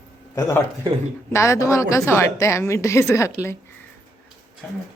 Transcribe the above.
कसं वाटतंय म्हणे? दादा, तुम्हाला कसं वाटतंय आम्ही ड्रेस घातलाय? छान.